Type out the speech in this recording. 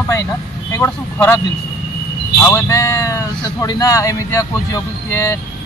ପାଇଁ ନା ଏଗୁଡ଼ା ସବୁ ଖରାପ ଜିନିଷ। ଆଉ ଏବେ ସେ ଥୋଡ଼ି ନା ଏମିତିଆ କୋଉ ଝିଅକୁ କିଏ।